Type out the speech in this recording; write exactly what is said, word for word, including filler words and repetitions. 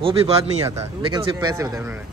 वो भी बाद में ही आता, लेकिन सिर्फ पैसे बताए उन्होंने।